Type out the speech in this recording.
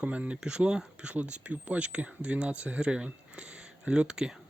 У мене не пішла, пішло десь пів пачки, 12 гривень. Льотки.